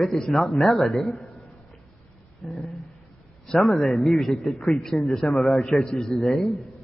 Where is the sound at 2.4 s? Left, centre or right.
Left.